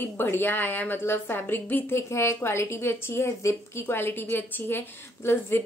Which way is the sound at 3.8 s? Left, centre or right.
Left.